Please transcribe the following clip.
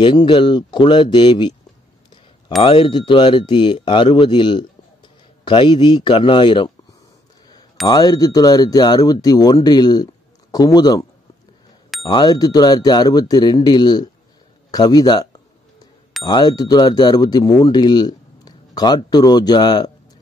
எங்கள் குலதேவி. 1960இல் கைதி கண்ணாயிரம். 1961இல் குமுதம். 1962இல் கவிதா. 1963இல் காட்டு ரோஜா.